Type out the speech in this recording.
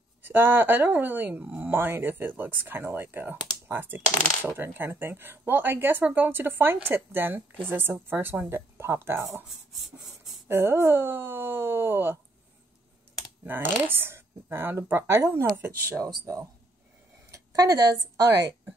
I don't really mind if it looks kind of like a plasticky children kind of thing. Well, I guess we're going to the fine tip then, because that's the first one that popped out. Oh, nice. Now the I don't know if it shows though. Kind of does. All right.